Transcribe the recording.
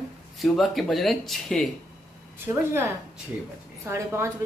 सुबह के बज रहे 6। 6 बज गया? 6 बजे। 5:30 बजे।